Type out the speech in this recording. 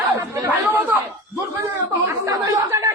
ভাই বাবা তো জোর করে এত।